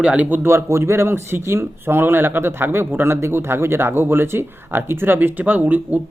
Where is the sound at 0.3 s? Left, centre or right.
Right.